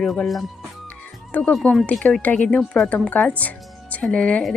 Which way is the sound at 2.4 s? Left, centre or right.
Centre.